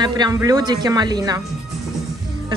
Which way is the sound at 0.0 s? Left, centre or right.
Centre.